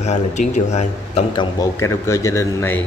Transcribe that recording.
2 là 9,2 triệu. Tổng cộng bộ karaoke gia đình này.